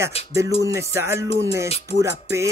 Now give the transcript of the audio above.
De lunes a lunes, pura.